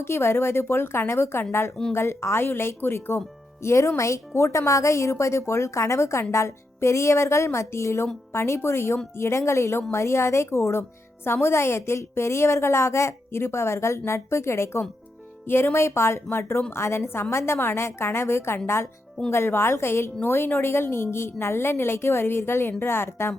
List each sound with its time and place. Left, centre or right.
0.0 s a woman's voice: left